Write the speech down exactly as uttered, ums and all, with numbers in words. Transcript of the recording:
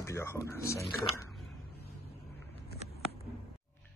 比较好的三克。